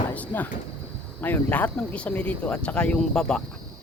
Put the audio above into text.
Ayos na. Ngayon, lahat ng kisame dito at saka yung baba.